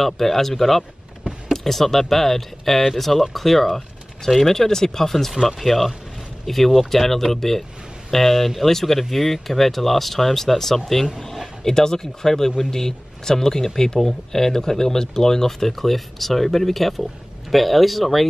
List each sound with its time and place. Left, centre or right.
0.0 s speech: centre
11.1 s a sound: centre
11.6 s speech: centre